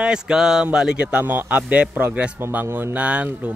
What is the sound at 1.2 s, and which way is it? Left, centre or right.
Speech, right.